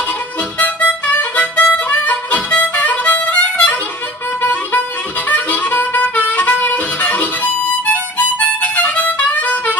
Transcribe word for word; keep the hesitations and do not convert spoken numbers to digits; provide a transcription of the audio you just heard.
(no speech)